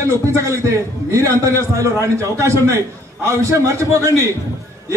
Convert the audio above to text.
ఒప్పించగలిగితే మీరే అంతర్జాతీయ స్థాయిలో రాణించే అవకాశం ఉన్నాయి. ఆ విషయం మర్చిపోకండి.